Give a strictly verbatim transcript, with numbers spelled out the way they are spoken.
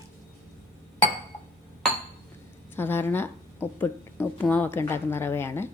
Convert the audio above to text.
സാധാരണ ഉപ്പ് ഉപ്പുമാവൊക്കെ ഉണ്ടാക്കുന്ന റവയാണ്.